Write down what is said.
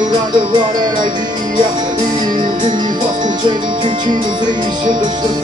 Юратӑва райбия. И фаску.